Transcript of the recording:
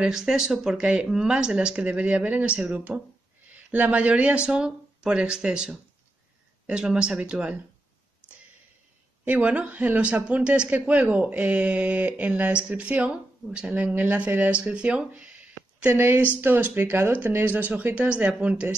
Exceso porque hay más de las que debería haber en ese grupo. La mayoría son por exceso, es lo más habitual. Y bueno, en los apuntes que cuelgo en la descripción, o sea, en el enlace de la descripción, tenéis todo explicado, tenéis dos hojitas de apuntes.